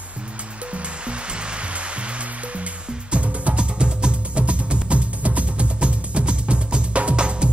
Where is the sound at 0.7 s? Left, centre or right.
Right.